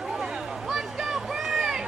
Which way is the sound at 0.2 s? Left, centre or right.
Centre.